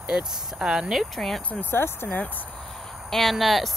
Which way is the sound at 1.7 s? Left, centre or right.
Left.